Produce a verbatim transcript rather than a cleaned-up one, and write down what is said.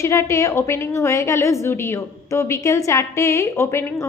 বসিরহাটে opening হয়ে গেল জুডিও। তো বিকেল চারটেই ওপেনিং।